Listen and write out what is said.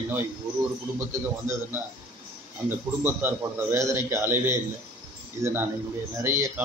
நோய் ஒரு ஒரு குடும்பத்துக்கும் வந்ததுன்னா அந்த குடும்பத்தார் படுற வேதனைக்கு அளவே இல்லை. இது நான் என்னுடைய நிறைய.